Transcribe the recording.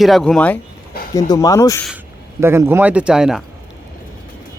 পাখিরা ঘুমায়, কিন্তু মানুষ দেখেন ঘুমাইতে চায় না।